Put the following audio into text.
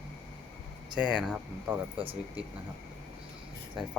แช่นะครับผมต่อแบบเปิดสวิตช์ติดนะครับ สายไฟ